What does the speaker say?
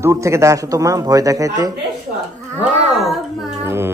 দূর থেকে আসো তো মা, ভয় দেখাইতে।